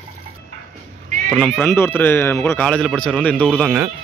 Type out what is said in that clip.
அப்புறம் நம்ம ஃப்ரெண்டு ஒருத்தர் நம்ம கூட காலேஜில் படித்தவர் வந்து இந்த ஊர் தாங்க.